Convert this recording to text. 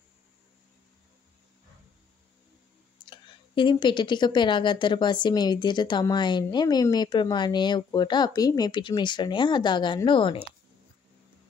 ඉතින් පිටි ටික පෙරා ගත්තට පස්සේ මේ විදිහට තමා එන්නේ. මේ ප්‍රමාණයේ උකුවට අපි මේ පිටි මිශ්‍රණය හදාගන්න ඕනේ.